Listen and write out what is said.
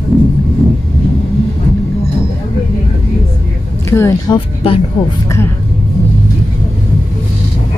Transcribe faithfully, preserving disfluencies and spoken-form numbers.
เคิร์นฮอฟบานโฮฟค่ะ